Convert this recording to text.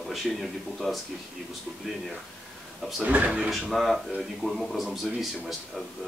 Обращениях депутатских и выступлениях абсолютно не решена никоим образом зависимость.